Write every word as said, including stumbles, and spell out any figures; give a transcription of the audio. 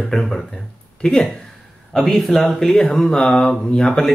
Chapter में पढ़ते हैं, ठीक है। अभी फिलहाल के लिए हम यहाँ पर।